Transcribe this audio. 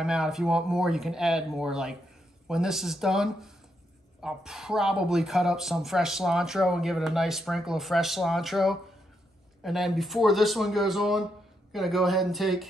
Out. If you want more, you can add more. Like when this is done, I'll probably cut up some fresh cilantro and give it a nice sprinkle of fresh cilantro. And then before this one goes on, I'm gonna go ahead and take